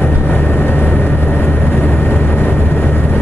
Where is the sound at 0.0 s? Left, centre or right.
Left.